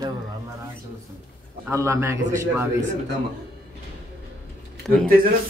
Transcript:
Allah razı olsun. Allah merkeze şifa versin. Tamam. Dön teyze nasılsın?